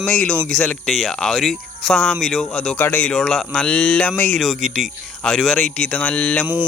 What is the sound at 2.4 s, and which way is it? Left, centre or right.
Speech, centre.